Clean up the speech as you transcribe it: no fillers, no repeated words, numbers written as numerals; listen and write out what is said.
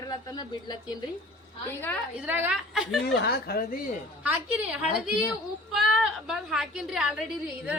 ತನ ಬಿಡ್ಲತ್ತೀನ್ರಿ. ಈಗ ಇದ್ರಾಗ ನೀವು ಹಾಕ್ ಹಳದಿ. ಹಾಕಿರಿ, ಹಳದಿ ಉಪ್ಪ ಬಂದ್ ಹಾಕಿನ್ರಿ ಆಲ್ರೆಡಿ ರೀ. ಇದ.